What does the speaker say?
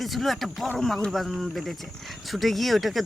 ছিল একটা বড় মাগুর বেঁধেছে, ছুটে গিয়ে ওইটাকে।